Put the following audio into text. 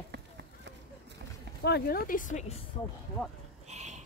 Wow, you know this week is so hot.